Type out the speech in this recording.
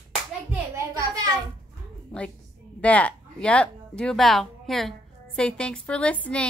Like this, right? Like that. Yep. Do a bow. Here. Say thanks for listening.